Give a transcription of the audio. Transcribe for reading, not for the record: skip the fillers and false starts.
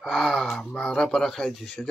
Mara para khai dise.